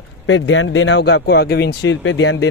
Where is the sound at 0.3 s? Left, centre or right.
Left.